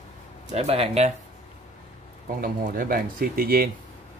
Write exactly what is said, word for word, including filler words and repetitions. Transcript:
Để bàn nha. Con đồng hồ để bàn Citizen.